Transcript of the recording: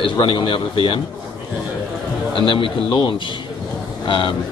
Is running on the other VM, and then we can launch.